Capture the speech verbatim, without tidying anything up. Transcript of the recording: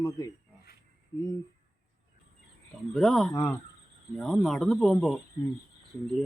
നമുക്ക്. ഉം. തമ്പുരാ, ആ. ഞാൻ നടന്നു പോകുമ്പോ ഉം. സുന്ദരി.